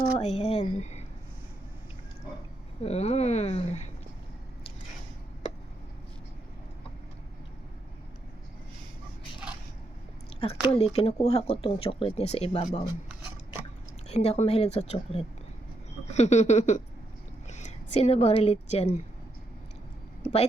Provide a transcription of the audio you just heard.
Ayan. Actually, kinukuha ko tong chocolate niya sa ibabaw. Hindi ako mahilig sa chocolate. Sino bang relate dyan? Bait.